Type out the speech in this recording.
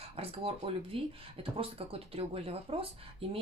Разговор о любви – это просто какой-то треугольный вопрос, имеет.